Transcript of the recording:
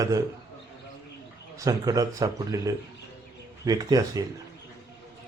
संकटात सापडलेलं व्यक्ती असेल.